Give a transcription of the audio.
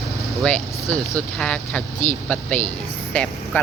แวะซื้อสุทาข้าวจี่ปาเต้แซ่บก